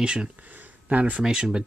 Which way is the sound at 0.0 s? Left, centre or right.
Right.